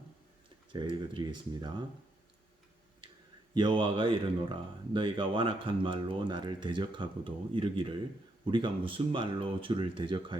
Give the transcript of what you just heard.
제가 읽어드리겠습니다. 여호와가 이르노라, 너희가 완악한 말로 나를 대적하고도 이르기를 우리가 무슨 말로 주를 대적하여.